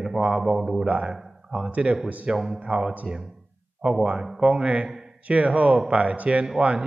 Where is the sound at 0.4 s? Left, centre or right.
Centre.